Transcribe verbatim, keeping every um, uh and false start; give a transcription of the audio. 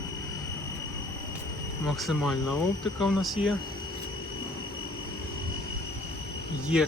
Максимальна оптика у нас є. Є.